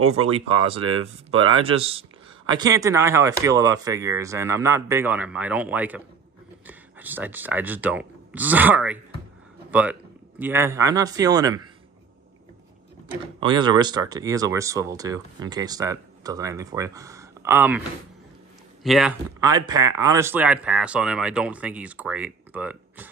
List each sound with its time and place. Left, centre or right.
0.1 s a man's voice: centre
13.4 s speech: centre